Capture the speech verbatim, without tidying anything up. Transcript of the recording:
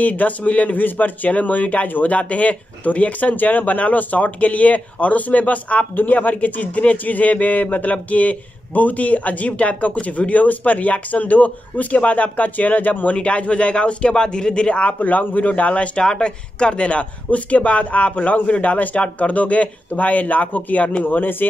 दस million views पर channel monetise हो जाते हैं तो रिएक्शन चैनल बना लो शॉर्ट के लिए, और उसमें बस आप दुनिया भर की चीज जितने चीज़ है मतलब कि बहुत ही अजीब टाइप का कुछ वीडियो है उस पर रिएक्शन दो। उसके बाद आपका चैनल जब मोनेटाइज हो जाएगा उसके बाद धीरे धीरे आप लॉन्ग वीडियो डालना स्टार्ट कर देना। उसके बाद आप लॉन्ग वीडियो डालना स्टार्ट कर दोगे तो भाई लाखों की अर्निंग होने से।